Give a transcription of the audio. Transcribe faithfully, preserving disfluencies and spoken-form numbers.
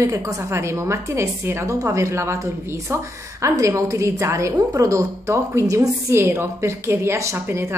Noi che cosa faremo? Mattina e sera, dopo aver lavato il viso, andremo a utilizzare un prodotto, quindi un siero, perché riesce a penetrare.